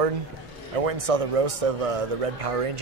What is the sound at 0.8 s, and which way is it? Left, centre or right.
A man's voice, right.